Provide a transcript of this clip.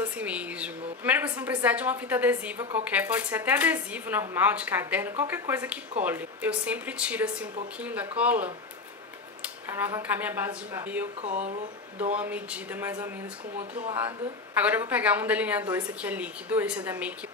Assim mesmo. Primeira coisa, vocês vão precisar de uma fita adesiva qualquer, pode ser até adesivo normal, de caderno, qualquer coisa que cole. Eu sempre tiro assim um pouquinho da cola pra não arrancar minha base de baixo. E eu colo, dou uma medida mais ou menos com o outro lado. Agora eu vou pegar um delineador, esse aqui é líquido, esse é da Make.